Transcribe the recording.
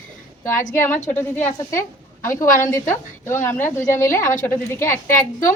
তো আজকে আমার ছোট দিদি আসাতে আমি খুব আনন্দিত এবং আমরা দুজন মিলে আমার ছোট দিদিকে একটা একদম।